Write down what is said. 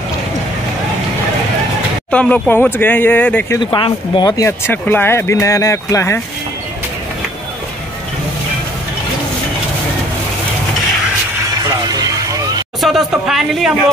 तो हम लोग पहुंच गए। ये देखिए दुकान बहुत ही अच्छा खुला है, अभी नया नया खुला है। तो दोस्तों फाइनली हम लोग।